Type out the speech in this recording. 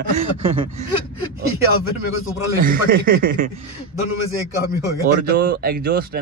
या फिर मेरे को सुपरा लेनी पड़ेगी, दोनों में से एक काम ही होगा। और जो एग्जॉस्ट है।